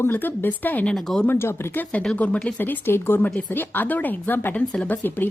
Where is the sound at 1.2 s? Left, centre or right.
Left.